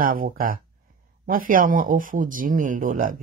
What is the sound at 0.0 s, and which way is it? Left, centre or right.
Speech, right.